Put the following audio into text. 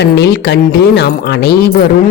கண்ணில் கண்டு நாம் அனைவரும்.